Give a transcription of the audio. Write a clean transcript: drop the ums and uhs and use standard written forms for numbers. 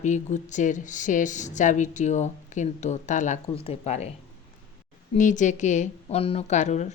গুচ্ছের শেষ চাবিটিও কিন্তু তালা খুলতে পারে। নিজেকে অন্য কারোর।